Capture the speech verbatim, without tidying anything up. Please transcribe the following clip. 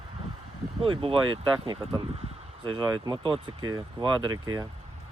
Ну і буває техніка, там заїжджають мотоцики, квадрики.